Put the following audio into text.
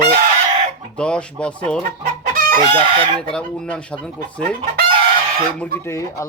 10 বছর এই যাত্রা নিয়ে তারা উন্নয়ন সাধন করছে। সেই মুরগিটি।